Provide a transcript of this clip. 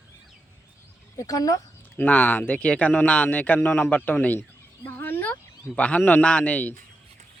51। না, দেখি 51, না, 51 নাম্বারটাও নেই। 52। 52, না, নেই।